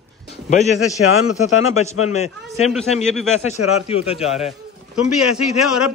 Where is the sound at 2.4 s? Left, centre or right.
Centre.